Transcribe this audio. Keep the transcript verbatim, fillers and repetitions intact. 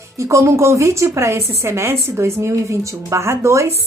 E como um convite para esse semestre dois mil e vinte e um barra dois,